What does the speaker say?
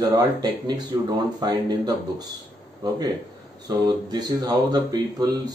These are all techniques you don't find in the books. Okay, so this is how the people